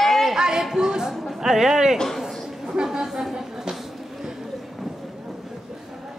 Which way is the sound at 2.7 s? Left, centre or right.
Centre.